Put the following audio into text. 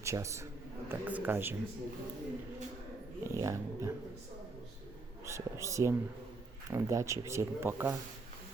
Час, так скажем. Якби. Все, всем удачи, всем пока.